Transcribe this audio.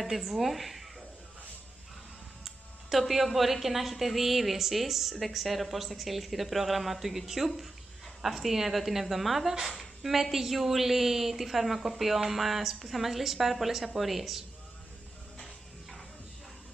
Ραντεβού, το οποίο μπορεί και να έχετε δει ήδη εσείς, δεν ξέρω πώς θα εξελιχθεί το πρόγραμμα του YouTube. Αυτή είναι εδώ την εβδομάδα, με τη Γιούλη, τη φαρμακοποιό μας, που θα μας λύσει πάρα πολλές απορίες.